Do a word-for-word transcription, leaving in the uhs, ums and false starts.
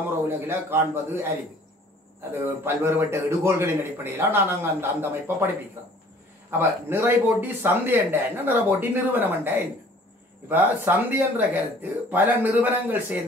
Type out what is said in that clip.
உலகில் காண்பது அரிது. அது பல்வேறுபட்ட எடுகோள்களின் அடிப்படையில் நான் நாங்கள் அந்த அந்த அமைப்பை படிப்பிக்கிறோம். அப்ப நிறை போட்டி சந்தை என்றா என்ன, நிறை போட்டி நிறுவனம் என்றா என்ன? இப்ப சந்தை என்ற கருத்து பல நிறுவனங்கள் சேர்ந்து.